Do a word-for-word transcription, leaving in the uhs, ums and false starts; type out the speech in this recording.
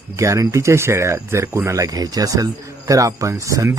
गॅरंटीच्या शेळ्या जर कुणाला घ्यायच्या असेल तर आपण संदीप.